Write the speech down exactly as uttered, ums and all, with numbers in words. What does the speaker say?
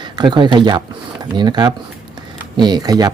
ค่อยๆ ขยับแบบนี้นะครับ นี่ขยับ